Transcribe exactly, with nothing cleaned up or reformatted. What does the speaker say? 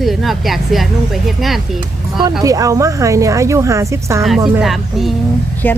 ซื้อนอกจากเสื้อนุ่งไปเฮ็ดงานที่หมอ คนที่เอามาให้เนี่ยอายุห้าสิบสามบ่แม่ ห้าสิบสามปี อืมเขียน